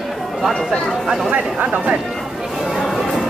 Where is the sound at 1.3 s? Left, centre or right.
Right.